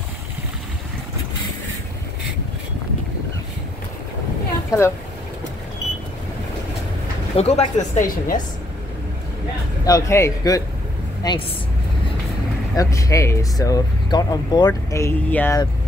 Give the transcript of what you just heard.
Yeah. Hello. We'll go back to the station, yes? Yeah. Okay, good. Thanks. Okay, so got on board a